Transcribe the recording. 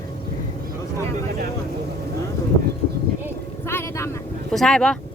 ใช่ได้ตามนะ ผู้ชายบ่?